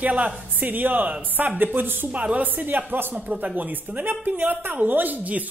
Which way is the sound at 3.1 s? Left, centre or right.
Right.